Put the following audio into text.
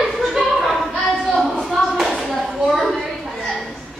Guys, go. Stop.